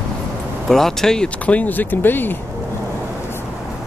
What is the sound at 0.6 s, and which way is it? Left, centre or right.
Speech, centre.